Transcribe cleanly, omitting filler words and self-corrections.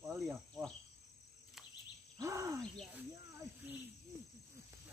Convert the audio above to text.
Ali, ó. Ó. Ai, ai, ai, bendito do céu.